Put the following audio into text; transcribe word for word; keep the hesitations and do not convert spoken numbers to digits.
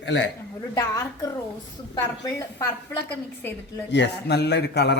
അല്ലേ? ഒരു dark rose purple purple ഒക്കെ മിക്സ് ചെയ്തിട്ടുള്ള. യെസ്, നല്ലൊരു കളർ.